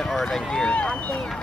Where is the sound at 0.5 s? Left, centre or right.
Left.